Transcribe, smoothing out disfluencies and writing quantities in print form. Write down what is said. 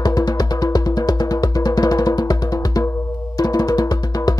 (no speech)